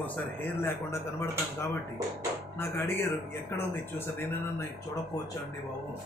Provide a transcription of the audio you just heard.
ఒకసారి హెయిర్ లేకుండా కనబడతాను కాబట్టి నాకు అడిగారు, ఎక్కడో మీరు చూసారు, నేనన్నా చూడకపోవచ్చు అండి బాబు.